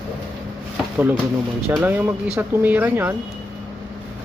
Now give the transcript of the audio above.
Talaga naman. Siya lang yung mag-isa tumira niyan.